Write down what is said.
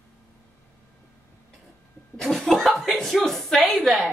Why would you say that?